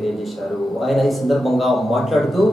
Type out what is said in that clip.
తెలియజేశారు. ఆయన ఈ సందర్భంగా మాట్లాడుతూ.